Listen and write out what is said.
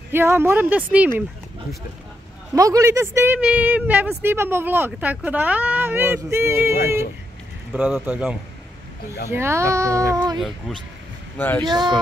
Ja moram da snimim. Mogu li da snimim? Evo snimamo vlog, tako da, vidi. Bradata gama. Jao. Ja, gušt. Najjače.